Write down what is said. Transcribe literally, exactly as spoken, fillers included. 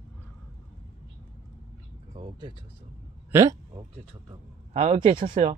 억제 쳤어. 예? 억제 쳤다고. 아, 억제 쳤어요.